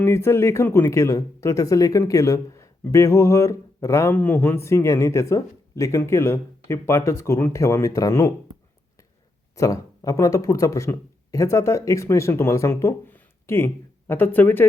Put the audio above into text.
लेखन कोणी केलं? तर त्याचं लेखन केलं बेहोहर राम मोहन सिंग यांनी त्याचं लेखन केलं. हे पाठच करून ठेवा मित्रांनो. चला, आपण आता पुढचा प्रश्न, ह्याचा आता एक्सप्लेनेशन तुम्हाला सांगतो की आता 44.